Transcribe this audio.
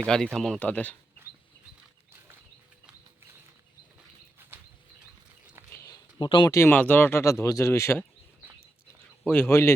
গাড়ি থামানো তাদের। মোটামুটি মাছ ধরাটা একটা ধৈর্যের বিষয়, ওই হইলে।